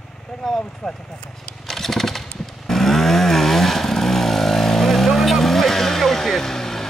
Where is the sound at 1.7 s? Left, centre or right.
Centre.